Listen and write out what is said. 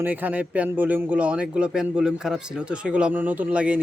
এখানে প্যান ভলিউমগুলো, অনেকগুলো pan volume খারাপ ছিল, তো সেগুলো আমরা নতুন লাগিয়ে।